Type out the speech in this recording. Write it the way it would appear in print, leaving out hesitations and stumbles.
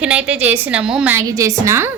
Tiffin అయితే చేసినాము, Maggi చేసిన.